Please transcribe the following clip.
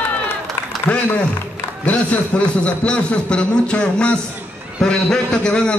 Bueno, gracias por esos aplausos, pero mucho más por el voto que van a